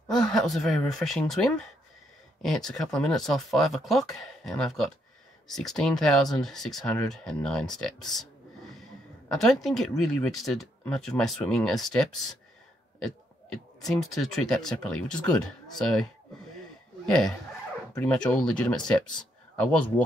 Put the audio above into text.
Well, that was a very refreshing swim. It's a couple of minutes off 5 o'clock, and I've got 16,609 steps. I don't think it really registered much of my swimming as steps. It seems to treat that separately, which is good. So, yeah, pretty much all legitimate steps. I was walking.